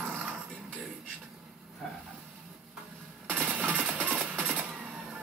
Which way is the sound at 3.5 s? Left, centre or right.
Right.